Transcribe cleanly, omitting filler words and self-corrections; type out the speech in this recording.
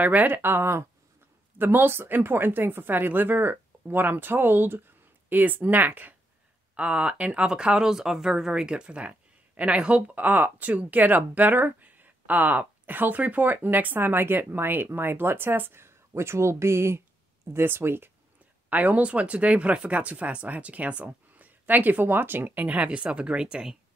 I read, the most important thing for fatty liver, what I'm told, is NAC. And avocados are very, very good for that. And I hope to get a better health report next time I get my blood test, which will be this week. I almost went today, but I forgot too fast, so I had to cancel. Thank you for watching and have yourself a great day.